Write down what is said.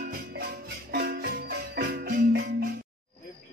(no speech)